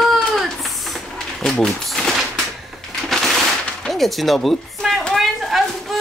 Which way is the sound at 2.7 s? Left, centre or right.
Centre.